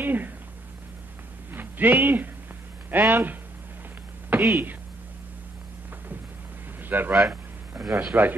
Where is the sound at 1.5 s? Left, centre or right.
Right.